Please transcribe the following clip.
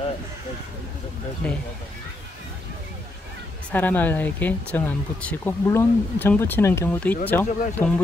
네. 사람에게 정 안 붙이고, 물론 정 붙이는 경우도 있죠. 동물.